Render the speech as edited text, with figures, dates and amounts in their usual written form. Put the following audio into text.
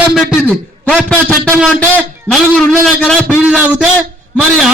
పెట్టింది. కోప్టా చట్టం అంటే నలుగురు ఉన్న దగ్గర బీడి తాగితే మరి.